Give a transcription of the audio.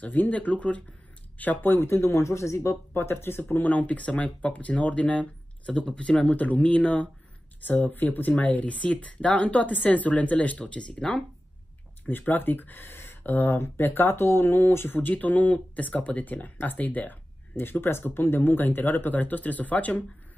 Să vindec lucruri și apoi, uitându-mă în jur, să zic, bă, poate ar trebui să pun mâna un pic, să mai fac puțin ordine, să duc puțin mai multă lumină, să fie puțin mai aerisit, da? În toate sensurile, înțelegi tu ce zic, da? Deci, practic, plecatul nu și fugitul nu te scapă de tine. Asta e ideea. Deci nu prea scăpăm de munca interioară pe care toți trebuie să o facem.